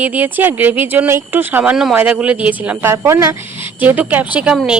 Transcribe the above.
দিয়ে দিয়েছি, আর গ্রেভির জন্য একটু সামান্য ময়দাগুলো দিয়েছিলাম। তারপর না যেহেতু ক্যাপসিকাম নেই,